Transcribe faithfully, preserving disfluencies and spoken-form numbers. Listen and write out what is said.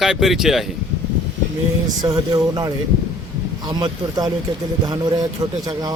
काय परिचय आहे? मी सहदेव उन्हाळे, अहमदपूर तालुक्यातील धानोऱ्या या छोट्याशा गावात.